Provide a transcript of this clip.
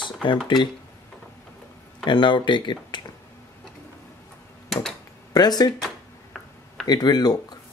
Empty, and now take it. Now press it, it will lock.